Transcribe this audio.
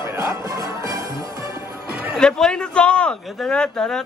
They're playing the song.